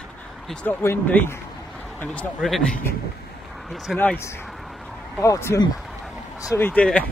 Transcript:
It's not windy and it's not raining. It's a nice autumn sunny day.